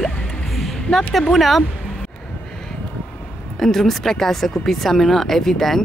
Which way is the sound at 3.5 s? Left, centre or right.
Centre.